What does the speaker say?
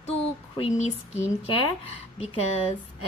Too creamy skincare because